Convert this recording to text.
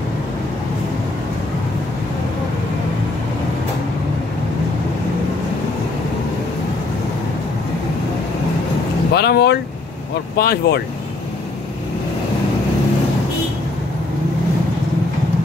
12 volt और 5 volt.